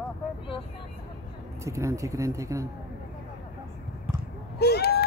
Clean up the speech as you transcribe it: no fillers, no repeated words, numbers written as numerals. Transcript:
Take it in, take it in, take it in.